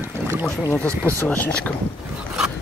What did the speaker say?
Я думаю, что надо с песочечком.